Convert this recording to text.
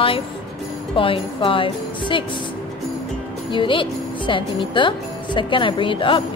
5.56 unit centimeter. Second, I bring it up.